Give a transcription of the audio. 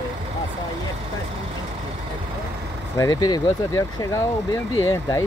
Passar aí é ficar em cima do Você vai ver perigoso, você vai ver que chegar ao meio ambiente. Daí.